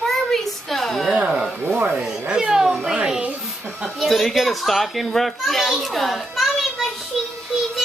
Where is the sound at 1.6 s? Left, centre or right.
Right.